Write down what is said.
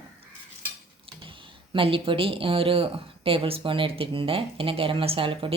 മല്ലിപ്പൊടി ഒരു table spoon എടുത്തിട്ടുണ്ട്. പിന്നെ ഗരം മസാലപ്പൊടി.